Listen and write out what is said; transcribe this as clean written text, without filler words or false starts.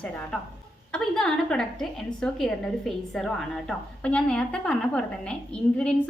തരാം കേട്ടോ. അപ്പോൾ ഇതാണ് പ്രൊഡക്റ്റ്. എൻസോ കെയറിന്റെ ഒരു ഫേസ് സെറം ആണ് കേട്ടോ. അപ്പോൾ ഞാൻ നേരത്തെ പറഞ്ഞ പോലെ തന്നെ ഇൻഗ്രീഡിയൻസ്.